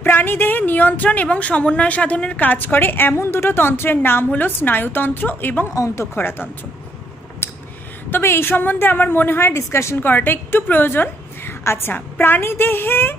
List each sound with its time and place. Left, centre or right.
0.0 s a woman's voice: left
8.1 s a woman's voice: left
9.5 s a woman's voice: left